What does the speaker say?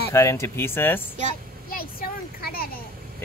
Cut into pieces? Yep. Yeah, someone cut at it.